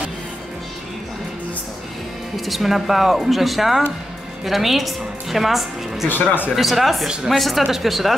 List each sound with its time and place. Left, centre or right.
2.3 s a woman's voice: centre
6.0 s a man's voice: left
6.5 s a woman's voice: centre